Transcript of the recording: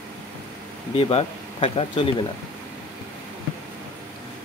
বিভাগ থাকা চলিবে না।